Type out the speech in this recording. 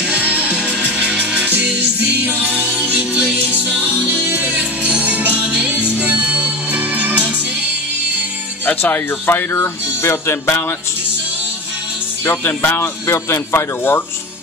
That's how your fader, built-in balance, built-in fader works.